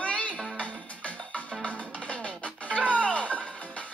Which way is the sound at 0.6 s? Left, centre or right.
Left.